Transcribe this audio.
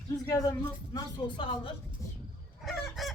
Rüzgardan nasıl olsa alır.